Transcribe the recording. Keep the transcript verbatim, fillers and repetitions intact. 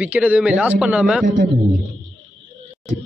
Wicket எதுவுமே loss பண்ணாமல்.